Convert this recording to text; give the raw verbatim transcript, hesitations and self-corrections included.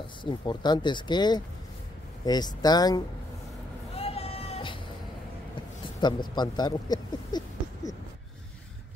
Importantes que están. Hasta me espantaron.